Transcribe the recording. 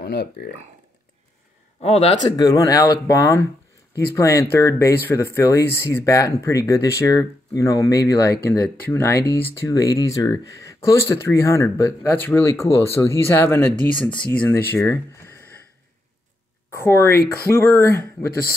One up here. Oh, that's a good one. Alec Bohm. He's playing third base for the Phillies. He's batting pretty good this year. You know, maybe like in the 290s, 280s, or close to 300, but that's really cool. So he's having a decent season this year. Corey Kluber with the